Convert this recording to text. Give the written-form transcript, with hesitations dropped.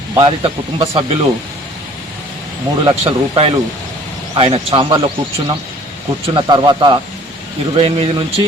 బాధిత కుటుంబ సభ్యులు 3 లక్షల రూపాయలు ఆయన ఛాంబర్లో కూర్చున్న తర్వాత 28 నుంచి